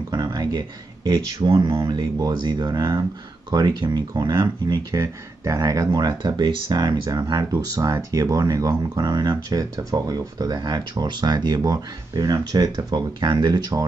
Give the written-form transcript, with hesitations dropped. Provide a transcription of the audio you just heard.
می‌کنم اگه H1 معامله بازی دارم، کاری که می‌کنم اینه که در حقیقت مرتب بهش سر می‌زنم. هر 2 ساعت یه بار نگاه می‌کنم ببینم چه اتفاقی افتاده، هر 4 ساعت یه بار ببینم چه اتفاقی، candle 4.